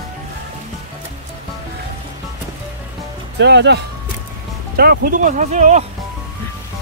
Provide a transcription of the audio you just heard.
자, 고등어 사세요.